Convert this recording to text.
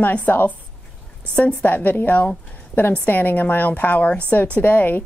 Myself since that video that I'm standing in my own power. So today,